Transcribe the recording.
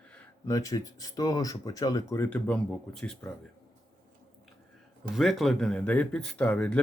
Значить, з того, що почали курити бамбук у цій справі. Викладене дає підстави для